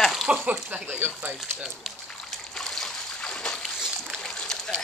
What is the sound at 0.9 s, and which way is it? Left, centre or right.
Speech, right.